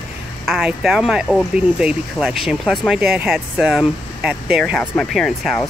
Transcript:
I found my old Beanie Baby collection. Plus my dad had some at their house, my parents' house.